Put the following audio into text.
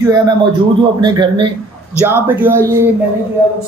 जो है मैं मौजूद हूँ अपने घर में, जहाँ पे जो है ये मैंने जो है।